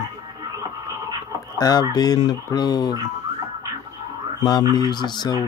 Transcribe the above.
I've been the plug. My music so